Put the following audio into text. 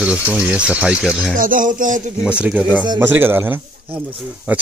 तो दोस्तों ये सफाई कर रहे हैं। ज़्यादा होता है तो मसूरी का दाल, मसूरी का दाल है ना? हाँ, मसूरी।